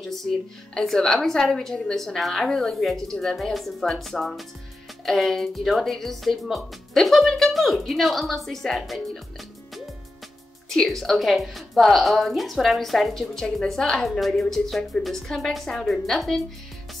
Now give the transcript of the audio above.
Interesting. And so I'm excited to be checking this one out. I really like reacting to them. They have some fun songs, and you know, they put me in a good mood, you know, unless they sad, then you know, tears, okay? But yes, but I'm excited to be checking this out. I have no idea what to expect for this comeback sound or nothing.